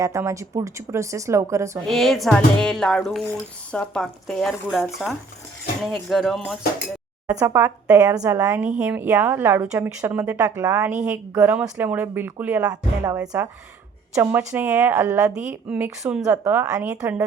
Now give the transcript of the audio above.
आता माझी पुढची प्रोसेस लवकरच होणार. हे झाले लाडूचा पाक तयार गुळाचा आणि हे गरमच आपल्या त्याचा पाक तयार झाला आणि हे या लाडूच्या मिक्सरमध्ये टाकला आणि हे गरम असल्यामुळे बिलकुल याला हात नाही लावायचा. चम्मच नाही आहे, अल्लादी मिक्स होऊन जातं आणि थंड.